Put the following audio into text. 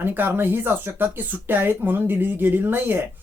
आणि कारण हीच असू शकतात की सुट्ट्या आहेत म्हणून दिली गेलेली नाही आहे.